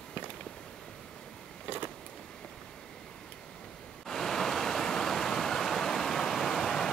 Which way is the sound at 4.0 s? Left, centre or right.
Centre.